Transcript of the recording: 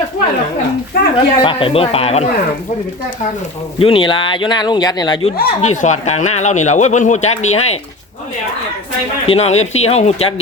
ไปเบิ่งปลาก่อน อยู่นี่ล่ะอยู่หน้าลุงยัดนี่ล่ะอยู่รีสอร์ทกลางหน้าเรานี่ล่ะโอ้ยเพิ่นฮู้จักดีให้ พี่น้อง FC เฮาฮู้จัก